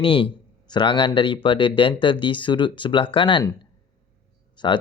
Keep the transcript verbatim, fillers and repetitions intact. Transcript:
Ini serangan daripada Dental di sudut sebelah kanan.